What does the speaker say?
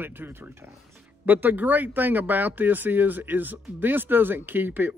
It 2 or 3 times. But the great thing about this is this doesn't keep it.